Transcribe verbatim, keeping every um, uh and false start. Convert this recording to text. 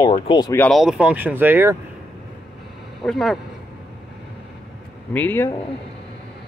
Cool, so we got all the functions there. Where's my media?